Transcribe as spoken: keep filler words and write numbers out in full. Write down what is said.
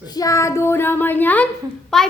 Shadow naman yan. Five.